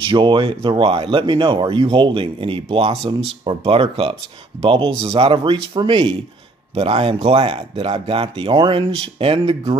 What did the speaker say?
Enjoy the ride. Let me know, are you holding any blossoms or buttercups? Bubbles is out of reach for me, but I am glad that I've got the orange and the green.